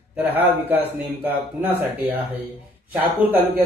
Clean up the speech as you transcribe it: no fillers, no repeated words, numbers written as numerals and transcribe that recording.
तर हा विकास नेमका कुणासाठी आहे? शहापूर तालुक्यात.